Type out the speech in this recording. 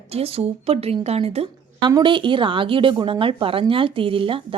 പറ്റിയ സൂപ്പർ ഡ്രിങ്കാണിത്. നമ്മുടെ ഈ റാഗിയുടെ ഗുണങ്ങൾ പറഞ്ഞാൽ തീരില്ല.